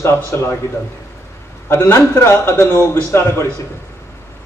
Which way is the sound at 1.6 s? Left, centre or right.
Left.